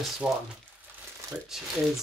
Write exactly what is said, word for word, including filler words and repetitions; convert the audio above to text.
This one, which is